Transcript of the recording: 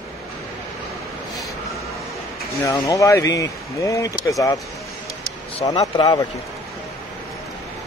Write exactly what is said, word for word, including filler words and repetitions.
Não, não vai vir. Muito pesado. Só na trava aqui.